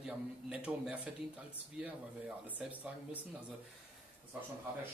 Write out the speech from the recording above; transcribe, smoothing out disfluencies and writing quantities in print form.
Die haben netto mehr verdient als wir, weil wir ja alles selbst tragen müssen. Also das war schon ein harter.